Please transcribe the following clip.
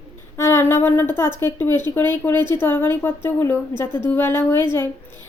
আর রান্নাবান্নাটা তো আজকে একটু বেশি করেই করেছি তরকারিপত্রগুলো, যাতে দুবেলা হয়ে যায়।